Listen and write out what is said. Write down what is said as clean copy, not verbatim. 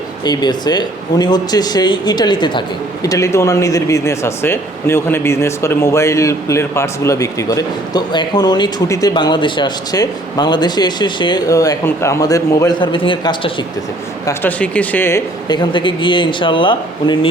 এই বেসে উনি হচ্ছে সেই ইটালিতে থাকে। ইটালিতে ওনার নিজের বিজনেস আছে, উনি ওখানে বিজনেস করে, মোবাইলের পার্টসগুলো বিক্রি করে। তো এখন উনি ছুটিতে বাংলাদেশে আসছে। বাংলাদেশে এসে সে এখন আমাদের মোবাইল সার্ভিসিংয়ের কাজটা শিখতেছে। কাজটা শিখে সে এখান থেকে গিয়ে ইনশাল্লাহ উনি।